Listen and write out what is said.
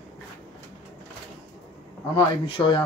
I might even show you how.